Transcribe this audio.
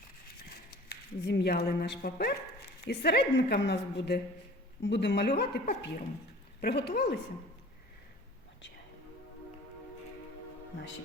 Зім'яли наш папер, і серединка в нас буде малювати папіром. Приготувалися? Мочаємо наші.